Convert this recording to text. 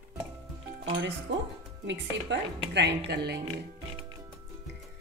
और इसको मिक्सी पर ग्राइंड कर लेंगे।